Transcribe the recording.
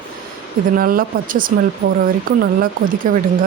இது நல்லா பச்சை ஸ்மெல் போகிற வரைக்கும் நல்லா கொதிக்க விடுங்க.